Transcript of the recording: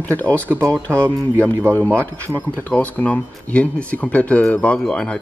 Komplett ausgebaut haben. Wir haben die Variomatik schon mal komplett rausgenommen. Hier hinten ist die komplette Vario-Einheit.